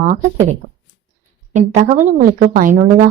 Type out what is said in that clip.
கிடைக்கும். இந்த தகவல் உங்களுக்கு பயனுள்ளதாக.